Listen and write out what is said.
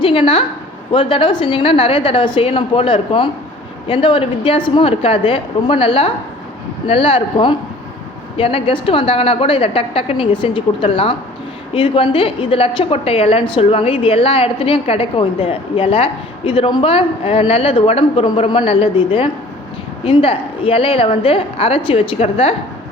செஞ்சிங்கன்னா ஒரு தடவை செஞ்சிங்கன்னா நிறைய தடவை செய்யணும் போல் இருக்கும். எந்த ஒரு வித்தியாசமும் இருக்காது. ரொம்ப நல்லா நல்லா இருக்கும். ஏன்னா கெஸ்ட்டு வந்தாங்கன்னா கூட இதை டக் டக்குன்னு நீங்கள் செஞ்சு கொடுத்துடலாம். இதுக்கு வந்து இது லட்சக்கொட்டை இலைன்னு சொல்லுவாங்க. இது எல்லா இடத்துலையும் கிடைக்கும் இந்த இலை. இது ரொம்ப நல்லது, உடம்புக்கு ரொம்ப ரொம்ப நல்லது இது. இந்த இலையில வந்து அரைச்சி வச்சுக்கிறத.